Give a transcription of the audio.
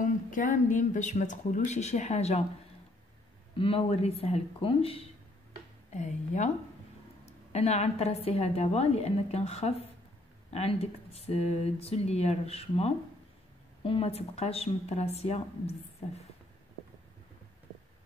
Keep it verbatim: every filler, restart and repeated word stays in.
كاملين باش ما تقولوش شي حاجة ما وريتها لكمش. هيا أنا غنطراسيها دابا لأن كنخاف عندك تزول ليا الرشمه وما تبقاش مطراسيه بزاف.